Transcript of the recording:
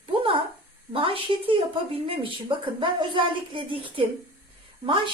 Buna manşeti yapabilmem için bakın ben özellikle diktim.